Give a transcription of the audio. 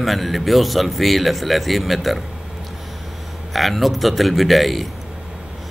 اللي بيوصل فيه ل 30 متر عن نقطة البداية.